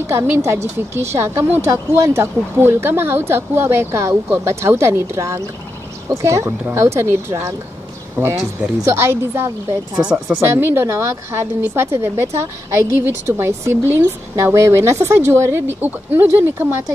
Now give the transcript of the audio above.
Mi nitajifikisha. Kama utakuwa, nitakupull. Kama hautakuwa, weka huko, but hautani drag. Okay? Sitakudrag. Hautani drag. What is the reason? So I deserve better. Na mi ndo na work hard nipate the better, I give it to my siblings na wewe. Na sasa juu already unajua ni kama hata.